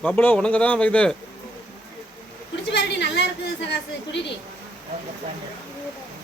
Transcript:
பப்ளு உனக்கு தான் இது. குடிச்சு பாருடி, நல்லா இருக்கு சகாசு, குடிடி.